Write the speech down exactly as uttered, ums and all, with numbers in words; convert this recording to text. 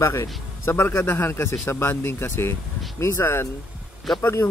Bakit? Sa barkadahan kasi, sa bonding kasi, minsan, kapag yung